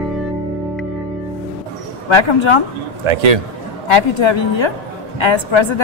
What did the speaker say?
Welcome, John. Thank you. Happy to have you here. As president.